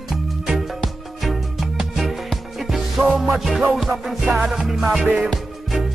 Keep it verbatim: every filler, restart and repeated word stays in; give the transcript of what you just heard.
It's so much close up inside of me, my babe.